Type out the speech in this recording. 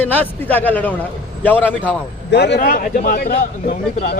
सेनाच ती जागा लढवणार, यावर आम्ही ठाम आहोत. मात्र नवनीत राणा.